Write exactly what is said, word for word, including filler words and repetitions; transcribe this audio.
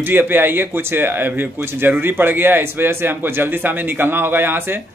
Duty पे आइए, कुछ अभी कुछ जरूरी पड़ गया है, इस वजह से हमको जल्दी से हमें निकलना होगा यहाँ से।